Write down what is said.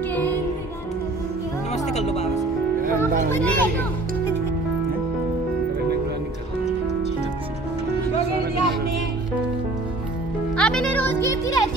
नमस्ते कर लो बाबा से। आप इन्हें रोज गिरती रहती।